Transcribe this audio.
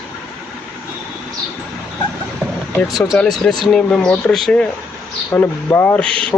140 પ્રેશરની motor છે અને 1200.